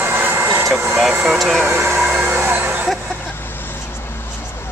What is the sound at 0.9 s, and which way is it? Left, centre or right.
Speech, centre.